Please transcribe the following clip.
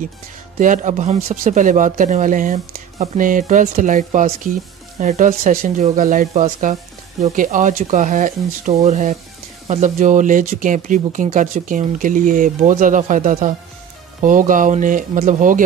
तो यार अब हम सबसे पहले बात करने वाले हैं अपने 12th light pass की। 12th session जो होगा लाइट पास का, जो कि आ चुका है, इन स्टोर है, मतलब जो ले चुके हैं, प्री बुकिंग कर चुके हैं, उनके लिए बहुत ज़्यादा फ़ायदा था, होगा उन्हें, मतलब हो गया।